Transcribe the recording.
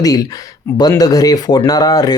बंद घरे फोडणारा.